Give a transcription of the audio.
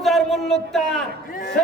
যার মূল্য তার।